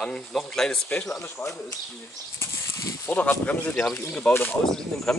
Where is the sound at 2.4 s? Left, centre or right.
Left.